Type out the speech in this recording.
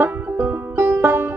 (no speech)